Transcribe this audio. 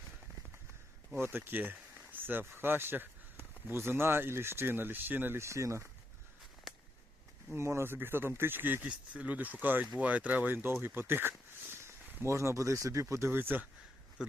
Отаке. Все в хащах. Бузина і ліщина, ліщина, ліщина. Ну, можна собі, хто там тички якісь люди шукають, буває, треба їм довгий потик. Можна буде й собі подивитися. Тут.